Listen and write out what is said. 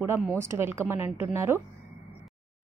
కూడా most welcome అని అంటున్నారు.